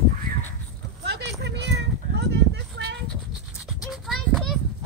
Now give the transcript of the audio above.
Logan, come here. Logan, this way.